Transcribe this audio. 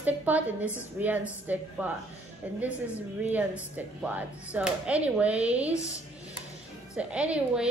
Stikbot, and this is Rian's Stikbot, and this is Rian's Stikbot. So anyways,